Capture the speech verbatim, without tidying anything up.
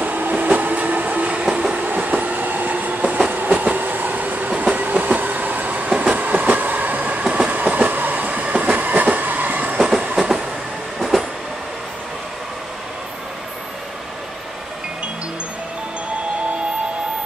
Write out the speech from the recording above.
(no speech)